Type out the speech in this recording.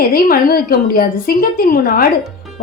எதையும் அனுமதிக்க முடியாது. சிங்கத்தின் முன் ஆடு.